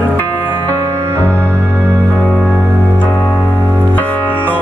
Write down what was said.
거야.